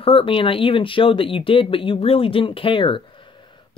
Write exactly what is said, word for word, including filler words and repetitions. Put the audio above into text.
Hurt me, and I even showed that you did, but you really didn't care.